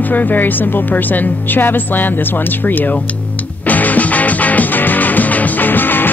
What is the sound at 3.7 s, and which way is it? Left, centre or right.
Music, left.